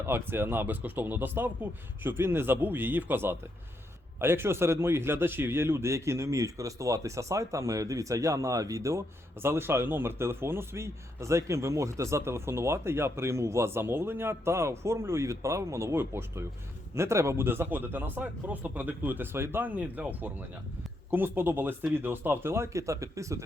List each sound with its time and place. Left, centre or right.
0.0 s a man's voice: right